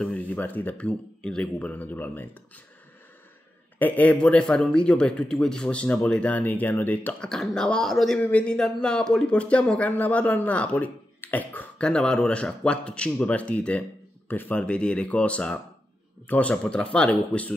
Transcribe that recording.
Minuti di partita più il recupero naturalmente. E vorrei fare un video per tutti quei tifosi napoletani che hanno detto: ah, Cannavaro deve venire a Napoli, portiamo Cannavaro a Napoli. Ecco, Cannavaro ora c'ha 4-5 partite per far vedere cosa potrà fare con questo.